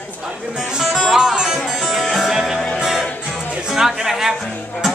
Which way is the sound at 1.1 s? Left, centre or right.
Centre.